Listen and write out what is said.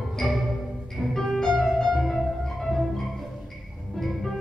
(no speech)